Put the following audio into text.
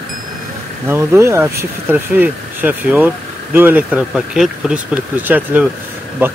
Намудои обшивки тарафи шофёр, ду электропакет плюс переключатели.